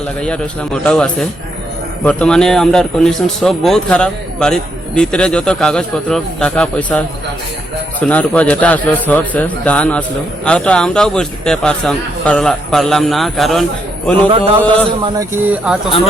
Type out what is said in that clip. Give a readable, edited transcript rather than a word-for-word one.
লাগাইয়া রয়েছিলাম, ওটাও আছে। বর্তমানে আমরা কন্ডিশন সব বহুত খারাপ। বাড়ির ভিতরে যত কাগজপত্র, টাকা পয়সা, সোনার উপর যেটা আসলো সব শেষ, ধান আসলো। আর তো আমরাও বুঝতে পারলাম না, কারণ মানে কি। আমরা।